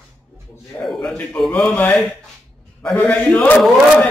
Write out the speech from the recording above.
O cozinha é outro. Pronto, se empolgou, mas vai jogar de novo.